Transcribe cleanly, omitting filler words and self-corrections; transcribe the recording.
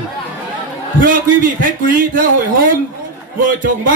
Thưa quý vị khách quý, thưa hội hôn, vợ chồng bác.